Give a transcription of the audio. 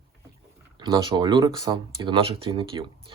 нашого люрекса і до наших трійників.